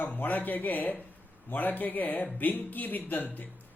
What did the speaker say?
ಮೊಳಕೆಗೆ ಬೆಂಕಿ ಬಿದ್ದಂತೆ.